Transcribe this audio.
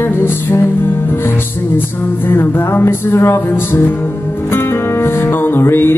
His train, singing something about Mrs. Robinson on the radio.